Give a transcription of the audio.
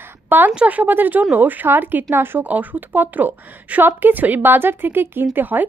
পান চাষাবাদের জন্য সার, কীটনাশক, ওষুধপত্র সবকিছুই বাজার থেকে কিনতে হয়।